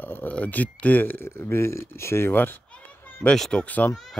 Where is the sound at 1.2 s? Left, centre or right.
Left.